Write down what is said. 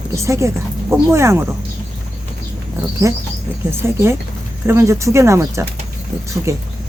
이렇게 세 개가 꽃 모양으로 이렇게 세 개. 그러면 이제 두 개 남았죠. 두 개.